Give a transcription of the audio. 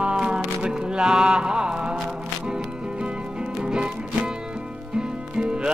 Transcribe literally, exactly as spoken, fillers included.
On the cloud.